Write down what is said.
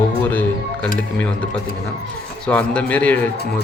ஒவ்வொரு கல்லுக்குமே வந்து பார்த்திங்கன்னா. ஸோ அந்தமாரி.